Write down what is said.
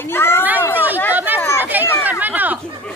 Nancy, Tomás, siéntate ahí con tu hermano.